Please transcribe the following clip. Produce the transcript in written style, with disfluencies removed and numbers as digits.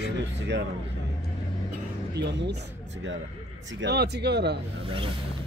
Ionut Țigara. Ionut? Țigara. Țigara. A, Țigara. Da, da.